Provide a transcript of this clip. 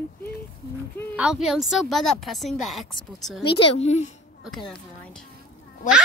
Alfie, I'm so bad at pressing the X button. Me too. Okay, never mind. What?